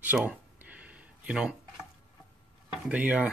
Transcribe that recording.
So, you know, they